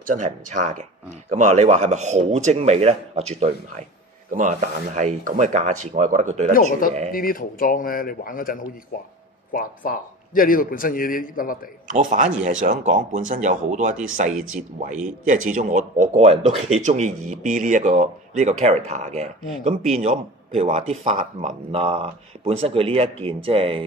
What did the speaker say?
真係唔差嘅。咁啊，你話係咪好精美咧？啊，絕對唔係。咁啊，但係咁嘅價錢，我係覺得佢對得住因為我覺得呢嘅。啲塗裝咧，你玩嗰陣好易刮刮花，因為呢度本身已經啲甩甩地。我反而係想講本身有好多一啲細節位，因為始終我個人都幾中意2B 呢個 character 嘅，咁變咗譬如話啲發紋啊，本身佢呢一件即係。